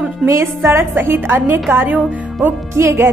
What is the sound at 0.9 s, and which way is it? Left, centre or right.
A woman's voice, right.